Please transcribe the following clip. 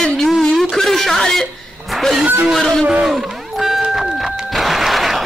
You could have shot it, but you threw it on the ground.